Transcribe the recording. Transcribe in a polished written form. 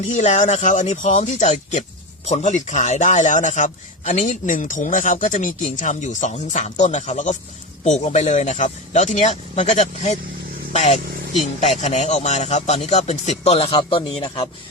ที่แล้วนะครับ อันนี้พร้อมที่จะเก็บผลผลิตขายได้แล้วนะครับ อันนี้1ถุงนะครับก็จะมีกิ่งชำอยู่ 2-3 ต้นนะครับ แล้วก็ปลูกลงไปเลยนะครับ แล้วทีเนี้ยมันก็จะให้ แตกกิ่งแตกแขนงออกมานะครับ ตอนนี้ก็เป็น 10 ต้นแล้วครับต้นนี้นะครับ